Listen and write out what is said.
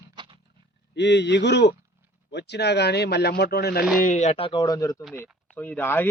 ఈ ఇగురు వచ్చినా కానీ మళ్ళీ అమ్మటోనే నల్లి అటాక్ అవ్వడం జరుగుతుంది. సో ఇది ఆగి.